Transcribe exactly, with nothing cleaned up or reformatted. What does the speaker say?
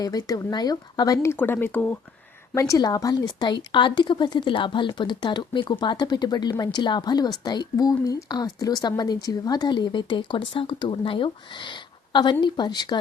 ఏవైతే ఉన్నాయో అవన్నీ కూడా మీకు మంచి లాభాలను ఇస్తాయి. ఆర్థిక పరిస్థితి లాభాలను పొందుతారు. మీకు పాత పెట్టుబడులు మంచి లాభాలు వస్తాయి. భూమి ఆస్తులు సంబంధించి వివాదాలు ఏవైతే కొనసాగుతూ ఉన్నాయో అవన్నీ పరిష్కారం.